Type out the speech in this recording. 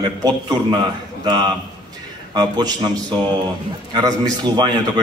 Ме поттурна да почнам со размислувањето кое